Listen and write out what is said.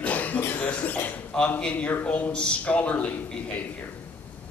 Look at this, in your own scholarly behavior.